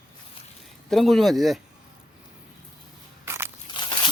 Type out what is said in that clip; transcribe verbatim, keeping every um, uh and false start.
ഇത്രയും കുഴി മതി. ഇതേ.